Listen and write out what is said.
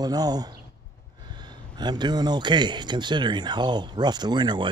In all, I'm doing okay considering how rough the winter was.